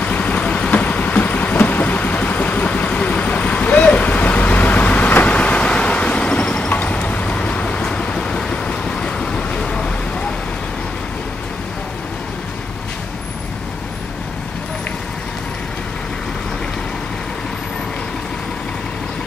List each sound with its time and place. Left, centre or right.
0.0 s vehicle: left